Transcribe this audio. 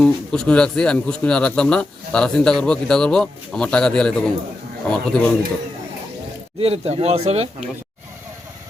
পুষ্কুনি রাখছি, আমি পুষ্কুনি আর রাখতাম না। তারা চিন্তা করবো কিতা করবো, আমার টাকা দিয়ে তো আমার ক্ষতিপূরণ দিত। দিয়ে দিতাম হোয়াটসঅ্যাপে।